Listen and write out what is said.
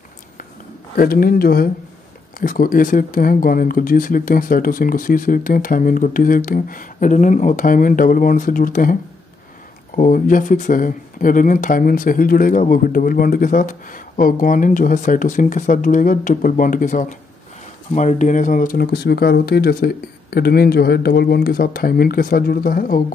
Adenine जो है इसको ए से लिखते हैं, ग्वानिन को जी से लिखते हैं, साइटोसिन को सी से लिखते हैं, थायमिन को टी से लिखते हैं। एडेनिन और thymine double bond से जुड़ते हैं और यह फिक्स है। एडेनिन थायमिन से ही जुड़ेगा, वो भी डबल बॉन्ड के साथ, और ग्वानिन जो है साइटोसिन के साथ जुड़ेगा ट्रिपल बॉन्ड के साथ। हमारी डीएनए संरचना कुछ प्रकार होती है, जैसे एडेनिन जो है डबल बॉन्ड के साथ थायमिन के साथ जुड़ता है और।